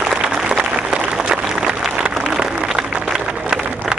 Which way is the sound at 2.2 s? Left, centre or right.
Centre.